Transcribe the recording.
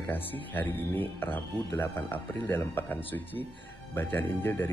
Kasih, hari ini Rabu 8 April dalam Pekan Suci, bacaan Injil dari